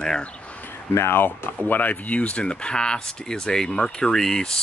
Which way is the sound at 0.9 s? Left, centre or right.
Left.